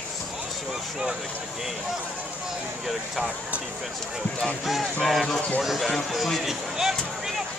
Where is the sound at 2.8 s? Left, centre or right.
Centre.